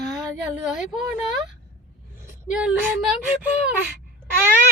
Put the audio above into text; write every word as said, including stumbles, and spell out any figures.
อย่าเหลือให้พ่อนะ อย่าเหลือน้ำให้พ่อ